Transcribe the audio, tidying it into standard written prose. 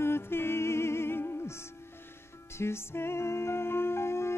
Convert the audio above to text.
Things to say.